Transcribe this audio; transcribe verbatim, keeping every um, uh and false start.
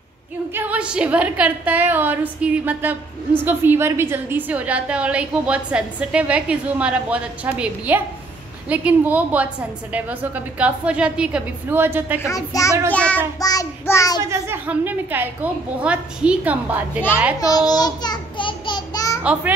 क्योंकि वो शिवर करता है और उसकी मतलब उसको फीवर भी जल्दी से हो जाता है और लाइक वो बहुत सेंसिटिव है कि जो हमारा बहुत अच्छा बेबी है, लेकिन वो बहुत सेंसिटिव है। उसको कभी कफ हो जाती है, कभी फ्लू हो जाता है, कभी फीवर हो जाता है। इस वजह से हमने मिकाइल को बहुत ही कम बात दिलाया है। तो और।